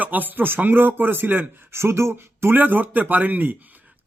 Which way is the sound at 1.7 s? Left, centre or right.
Right.